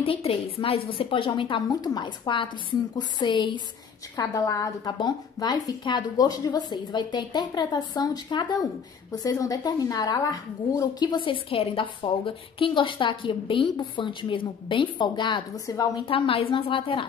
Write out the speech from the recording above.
Tem 3, mas você pode aumentar muito mais, 4, 5, 6 de cada lado, tá bom? Vai ficar do gosto de vocês, vai ter a interpretação de cada um. Vocês vão determinar a largura, o que vocês querem da folga. Quem gostar aqui bem bufante mesmo, bem folgado, você vai aumentar mais nas laterais.